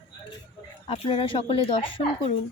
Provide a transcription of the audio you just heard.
আপনারা সকলে দর্শন করুন।